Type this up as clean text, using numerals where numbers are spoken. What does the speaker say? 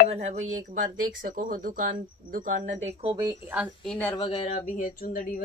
है भाई, एक बार देख सको हो दुकान ने देखो भाई, इनर वगैरह भी है, चुंदड़ी।